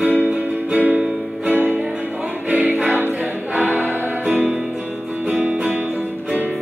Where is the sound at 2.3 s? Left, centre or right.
Right.